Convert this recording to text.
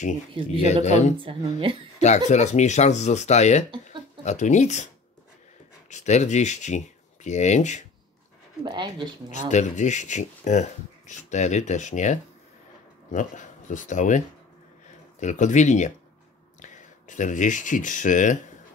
Się zbliża do końca, no nie? Tak, coraz mniej szans zostaje. A tu nic. 45. Będziesz miał. 44 też nie. No, zostały tylko dwie linie. 43.